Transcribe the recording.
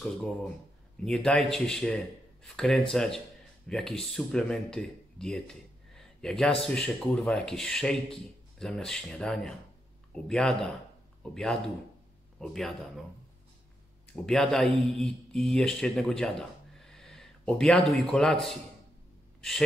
Z głową. Nie dajcie się wkręcać w jakieś suplementy diety. Jak ja słyszę, kurwa, jakieś szejki zamiast śniadania, obiada, obiadu, obiada, no. Obiada i jeszcze jednego dziada. Obiadu i kolacji.